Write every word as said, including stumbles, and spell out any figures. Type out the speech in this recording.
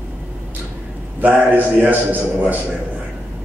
That is the essence of the Wesleyan way.